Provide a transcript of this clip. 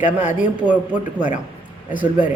அதையும் போட்டுக்குவாராம். சொல்வார்.